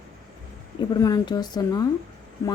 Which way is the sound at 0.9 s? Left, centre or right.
Centre.